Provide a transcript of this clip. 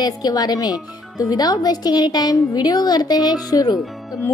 इसके बारे में। तो without wasting any time video करते हैं शुरू। तो।